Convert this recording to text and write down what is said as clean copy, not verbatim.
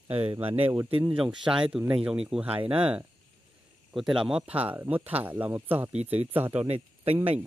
Mas nej ua tib zoo saib tus neeg zoo li kuv hais na. Kuv thiaj los muab tham los mus txog piv txwv txog rau nej teeb meem.